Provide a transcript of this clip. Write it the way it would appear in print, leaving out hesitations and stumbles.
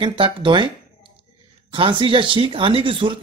तक धोएं। खांसी या छींक आने की सूरत।